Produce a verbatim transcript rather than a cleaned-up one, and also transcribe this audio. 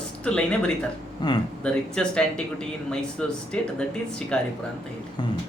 First ಲೈನೇ ಬರೀತಾರೆ, ಹ್ಮ್ "The richest antiquity in Mysore state, that is Shikaripura" ಅಂತ ಹೇಳಿ. ಹ್ಮ್.